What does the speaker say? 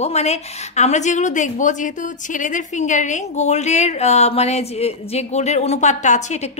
মানে আমরা যেগুলো দেখবো, যেহেতু ছেলেদের ফিঙ্গার রিং গোল্ডের মানে যে গোল্ডের অনুপাতটা আছে এটা একটু।